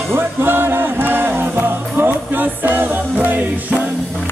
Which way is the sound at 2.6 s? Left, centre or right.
Right.